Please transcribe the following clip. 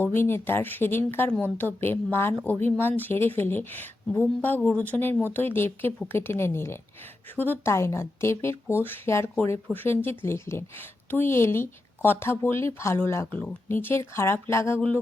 অভিনেতার সেদিনকার মন্তব্যে মান অভিমান ঝেড়ে ফেলে বুম্বা গুরুজনের মতোই দেবকে বুকে টেনে নিলেন। শুধু তাই নয়, দেবের পোস্ট শেয়ার করে প্রসেনজিৎ লিখলেন, তুই এলি, কথা বললি, ভালো লাগলো। নিজের খারাপ লাগাগুলো।